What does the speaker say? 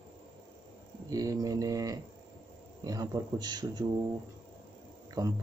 ये मैंने यहाँ पर कुछ जो।